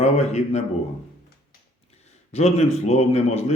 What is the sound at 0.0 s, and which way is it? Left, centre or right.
Speech, left.